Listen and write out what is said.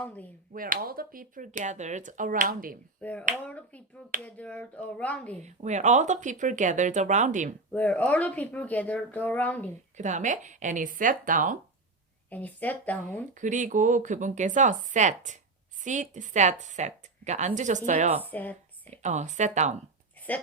Him. Where all the people gathered around him. Where all the people gathered around him. Where all the people gathered around him. Where all the people gathered around him. 그 다음에 and he sat down. And he sat down. 그리고 그분께서 sat, sit, sat, sat. 그러니까 앉으셨어요. Sat, sat down. Sat.